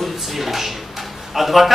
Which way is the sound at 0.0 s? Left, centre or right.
Centre.